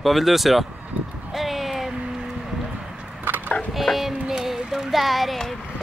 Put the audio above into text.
Vad vill du se då? De där.